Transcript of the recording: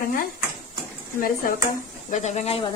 இந்த மாதிரி செவக்க வெங்காயம்.